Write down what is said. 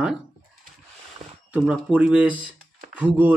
তোমরা পরিবেশ, ভূগোল।